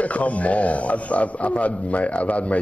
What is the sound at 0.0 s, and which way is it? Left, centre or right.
Speech, left.